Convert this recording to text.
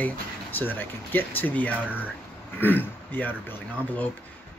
So that I can get to the outer building envelope.